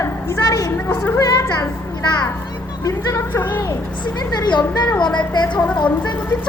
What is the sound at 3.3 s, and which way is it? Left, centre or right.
Speech, left.